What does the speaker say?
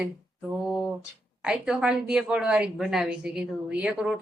તો આજ તો ખાલી બે પડવારી જ બનાવી છે. કીધું એક રોટલી.